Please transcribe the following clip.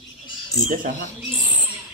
Henteu saha?